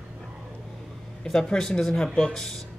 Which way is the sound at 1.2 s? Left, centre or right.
Centre.